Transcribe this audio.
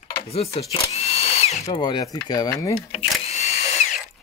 Az összes csavarját ki kell venni.